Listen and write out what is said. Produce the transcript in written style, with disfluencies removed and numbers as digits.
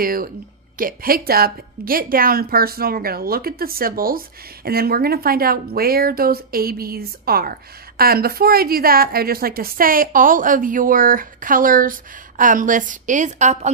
To get picked up, get down personal. We're going to look at the Sibbles, and then we're going to find out where those ABs are. Before I do that, I would just like to say all of your colors list is up on